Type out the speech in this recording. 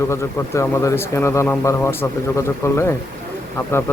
যোগাযোগ করতে আমাদের স্ক্রিনে দেওয়া নাম্বার হোয়াটসঅ্যাপে যোগাযোগ করলে আপনার।